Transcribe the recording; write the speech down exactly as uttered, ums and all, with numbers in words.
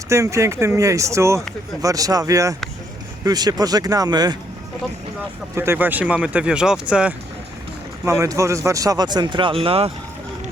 W tym pięknym miejscu w Warszawie już się pożegnamy. Tutaj właśnie mamy te wieżowce. Mamy dworzec Warszawa Centralna.